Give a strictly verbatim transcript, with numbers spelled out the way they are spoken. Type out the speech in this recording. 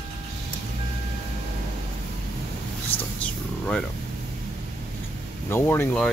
Starts right up. No warning light.